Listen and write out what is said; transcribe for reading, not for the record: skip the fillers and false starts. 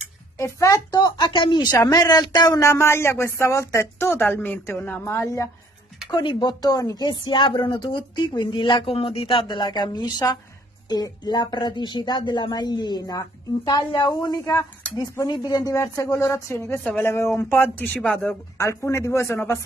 Effetto a camicia, ma in realtà è una maglia, questa volta è totalmente una maglia con i bottoni che si aprono tutti, quindi la comodità della camicia e la praticità della maglina in taglia unica, disponibile in diverse colorazioni. Questo ve l'avevo un po' anticipato, alcune di voi sono passate.